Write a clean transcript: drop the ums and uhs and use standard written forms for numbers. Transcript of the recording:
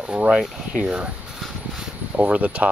Right here over the top.